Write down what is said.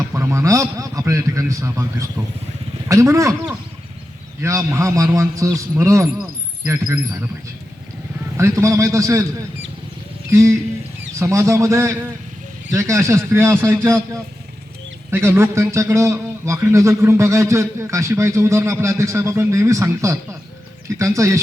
प्रमाणात आपल्या या ठिकाणी सहभाग दिसतो. आणि म्हणून या महामानवांचं स्मरण या ठिकाणी झालं पाहिजे. आणि तुम्हाला माहीत असेल की समाजामध्ये ज्या काही अशा स्त्रिया असायच्या नाही का, लोक त्यांच्याकडं वाकडी नजर करून बघायचे. काशीबाईचं उदाहरण आपल्या अध्यक्ष साहेब आपल्याला नेहमी सांगतात की त्यांचा यश.